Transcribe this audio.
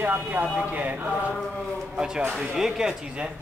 आपके हाथ में क्या है? अच्छा, तो ये क्या चीज़ है?